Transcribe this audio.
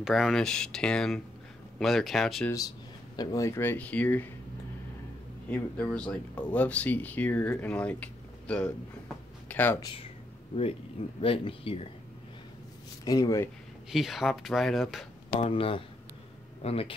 Brownish tan leather couches that were like right here. There was like a love seat here and like the couch right in here. Anyway, he hopped right up on the